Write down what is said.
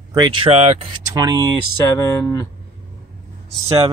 Great truck, 27.7.